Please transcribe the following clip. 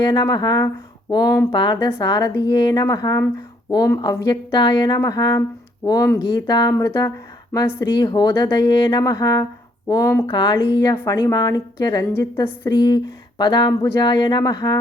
నమః. ఓం పార్థసారథియే నమః. ఓం అవ్యక్తాయ నమః. ఓం గీతామృతమశ్రీహోదదయే నమః. ఓం కాళీయ ఫణిమాణిక్య రంజితశ్రీ పదాంబుజాయ నమః.